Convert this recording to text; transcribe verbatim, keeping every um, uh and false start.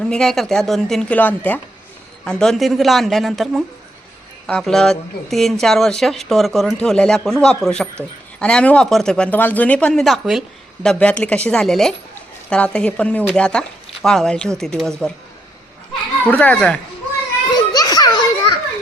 मी काय करते, दोन तीन किलो आणत्या आणि दोन तीन किलो आणल्यानंतर मग आपलं तीन चार वर्ष स्टोअर करून ठेवलेले आपण वापरू शकतोय आणि आम्ही वापरतोय पण. तुम्हाला जुनी पण मी दाखवेल डब्यातली कशी झालेली आहे. तर आता हे पण मी उद्या आता वाळवायला ठेवते दिवसभर. कुठं जायचं आहे?